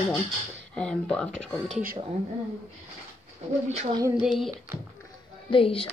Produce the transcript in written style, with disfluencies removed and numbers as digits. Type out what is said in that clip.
On, but I've just got my t-shirt on, and I'm going to be trying these.